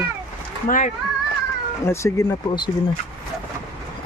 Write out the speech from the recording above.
Mark. Ah, sige na po, sige na.